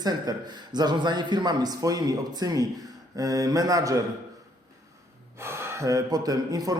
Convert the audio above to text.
Center, zarządzanie firmami swoimi, obcymi, menadżer, potem informacja.